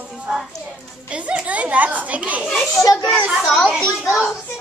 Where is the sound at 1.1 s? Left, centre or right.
Right.